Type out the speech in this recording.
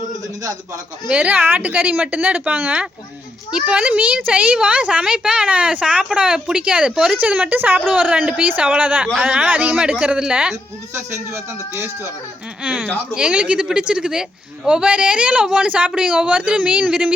அது பழக்கம். வெறும் ஆட்டுக்கறி மட்டும்தான் எடுப்பாங்க. இப்போ வந்து மீன் செய்வோம், சமைப்பேன். ஆனால் சாப்பிட பிடிக்காது. பொரிச்சது மட்டும் சாப்பிடுவோம் ஒரு 2 பீஸ், அவ்வளோதான். அதனால் அதிகமாக எடுக்கிறது இல்லை. இது புதுசா செஞ்சு பார்த்தா அந்த டேஸ்ட் வர்றதில்ல. எங்களுக்கு இது பிடிச்சிருக்குது. ஒவ்வொரு ஏரியாவில் ஒவ்வொன்று சாப்பிடுவீங்க. ஒவ்வொருத்தரும் மீன் விரும்பி.